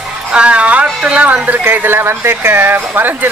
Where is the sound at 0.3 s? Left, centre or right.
Centre.